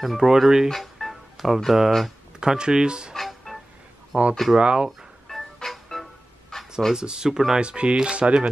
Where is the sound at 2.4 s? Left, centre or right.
Centre.